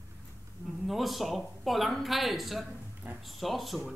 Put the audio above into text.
No so, pol anca eser. So solo.